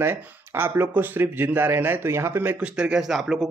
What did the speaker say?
है, आप लोग को सिर्फ जिंदा रहना है। तो यहाँ पे मैं कुछ तरीके से आप लोग को।